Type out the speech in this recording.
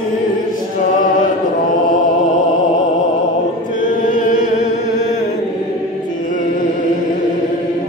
Щедроти.